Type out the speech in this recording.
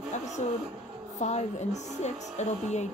Episode 5 and 6, it'll be a